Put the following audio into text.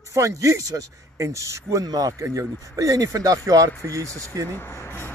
Van Jesus en skoonmaak in jou nie? Wil jy nie vandag jou hart vir Jesus gee nie?